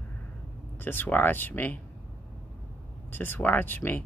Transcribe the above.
Just watch me. Just watch me.